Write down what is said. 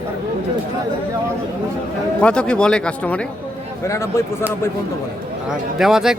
কত কি বলে কাস্টমারে? 92 95 পর্যন্ত বলে। আর দেওয়া যায়?